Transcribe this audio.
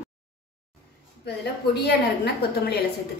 இப்போ இதில் பொடியாக நறுக்குனா கொத்தமல்லி இலை சேர்த்து.